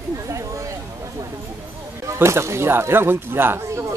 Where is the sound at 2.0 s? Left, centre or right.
Right.